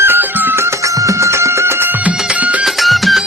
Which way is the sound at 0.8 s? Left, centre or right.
Right.